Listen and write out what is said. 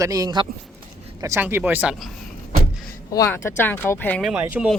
กันเองครับ กับช่างที่บริษัท เพราะว่าถ้าจ้างเขาแพงไม่ไหวชั่วโมง